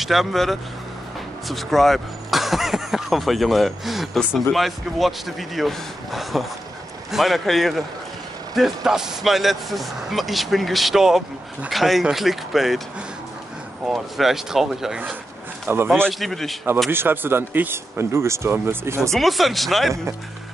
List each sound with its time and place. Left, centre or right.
0.0 s speech: centre
13.8 s speech: centre
15.7 s speech: right
16.1 s speech: centre
16.9 s speech: right
18.9 s speech: centre